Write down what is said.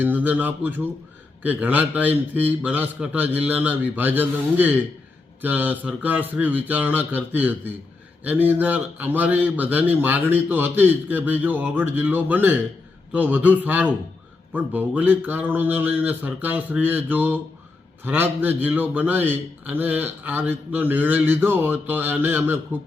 અભિનંદન આપું છું કે ઘણા ટાઈમથી બનાસકાંઠા જિલ્લાના વિભાજન અંગે સરકારશ્રી વિચારણા કરતી હતી. એની અંદર અમારી બધાની માગણી તો હતી જ કે ભાઈ, જો ઓગડ જિલ્લો બને તો વધુ સારું, પણ ભૌગોલિક કારણોને લઈને સરકારશ્રીએ જો થરાદને જિલ્લો બનાવી અને આ રીતનો નિર્ણય લીધો હોય તો એને અમે ખૂબ.